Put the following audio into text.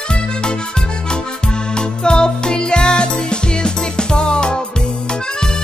Sou filha de gente pobre.